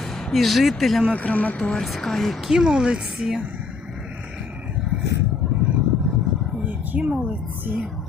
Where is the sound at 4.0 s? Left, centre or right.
Centre.